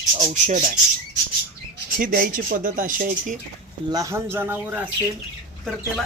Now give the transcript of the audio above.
औषध आहे. ही द्यायची पद्धत अशी आहे की लहान जनावर असेल तर त्याला.